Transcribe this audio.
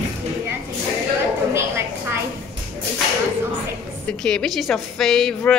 Ingredients in paper to make like 5 dishes or 6. Okay, which is your favorite?